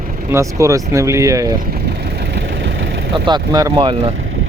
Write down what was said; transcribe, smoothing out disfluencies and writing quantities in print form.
На скорость не влияє. А так нормально.